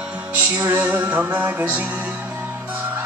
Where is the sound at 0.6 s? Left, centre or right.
Right.